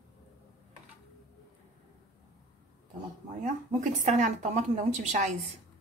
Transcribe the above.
طماطميه، ممكن تستغني عن الطماطم لو انت مش عايزه.